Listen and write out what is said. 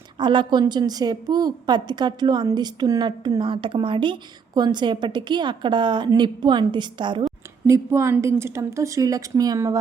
అలా కొంచెం సేపు పత్తి కట్టలు అందిస్తున్నట్టు నాటకమాడి కొంతసేపటికి అక్కడ నిప్పు అంటిస్తారు. నిప్పు అంటించటంతో శ్రీలక్ష్మి అమ్మవారు.